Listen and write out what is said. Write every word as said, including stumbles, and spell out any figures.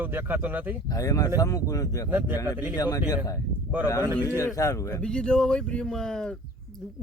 દેખાતો નથી. હા, એમાં અને સમુક નથી દેખાતું અને નથી દેખાતી, લીલી પોપટીને. બીજામાં દેખાય. બરોબર. આનું રિઝલ્ટ સારું એમ. બીજી દવા વાપરી એમાં.